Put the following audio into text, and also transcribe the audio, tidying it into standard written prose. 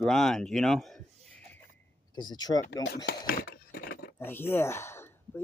Grind, you know, because the truck don't, like, yeah. But